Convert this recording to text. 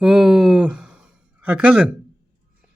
Oo, Akalın.